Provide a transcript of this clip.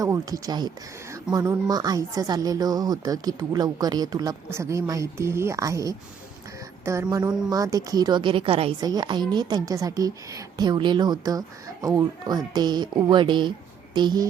ओळखीचे आहेत. म्हणून मग आईचं चाललेलं होतं की तू लवकर ये, तुला सगळी माहितीही आहे. तर म्हणून मग ते खीर वगैरे करायचं हे आईने त्यांच्यासाठी ठेवलेलं होतं. ते वडे तेही.